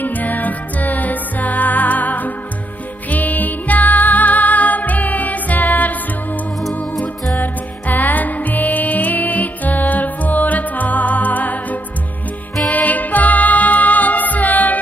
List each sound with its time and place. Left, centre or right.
0.0 s music: left